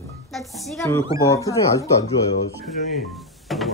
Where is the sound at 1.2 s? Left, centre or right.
Centre.